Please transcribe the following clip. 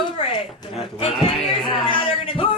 Over it. In 10 years from now, they're gonna be.